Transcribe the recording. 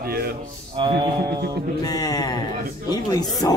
Yes. Oh man, Evenly's so